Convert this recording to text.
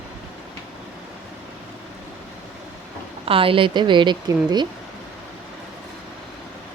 Oil అయితే వేడెక్కింది.